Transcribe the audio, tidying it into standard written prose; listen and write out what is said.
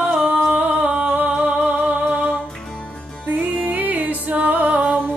Πίσω.